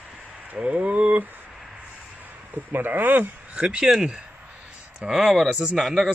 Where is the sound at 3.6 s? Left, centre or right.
Centre.